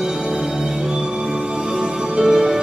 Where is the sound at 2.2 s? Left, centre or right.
Centre.